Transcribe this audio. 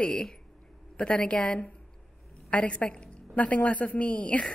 But then again, I'd expect nothing less of me.